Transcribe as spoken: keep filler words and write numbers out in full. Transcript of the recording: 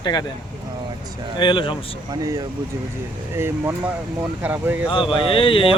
টাকা দেয় না। ও আচ্ছা, এই হলো সমস্যা। মানে বুঝি বুঝি, এই মন মন খারাপ হয়ে গেছে। হ্যাঁ ভাই, এই এই।